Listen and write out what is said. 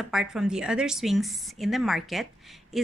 Apart from the other swings in the market is